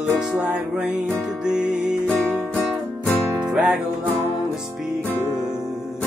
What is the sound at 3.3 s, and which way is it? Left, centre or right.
Music, centre.